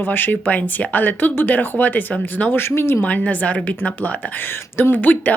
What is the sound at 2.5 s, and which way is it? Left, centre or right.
Speech, left.